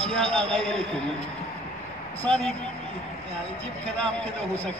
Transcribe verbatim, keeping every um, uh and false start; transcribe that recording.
أشياء غيركم. صار يعني يجيب كلام كذا وهو سكران.